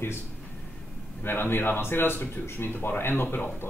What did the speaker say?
Mellan mer avancerad struktur som inte bara en operator.